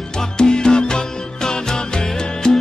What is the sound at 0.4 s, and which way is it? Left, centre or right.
Music, left.